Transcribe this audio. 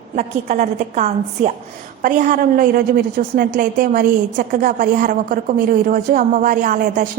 Lucky colour అయితే కాంస్య. పరిహారంలో ఈరోజు మీరు చూసినట్లయితే మరి చక్కగా పరిహారం కొరకు మీరు ఈరోజు అమ్మవారి ఆలయ దర్శనం.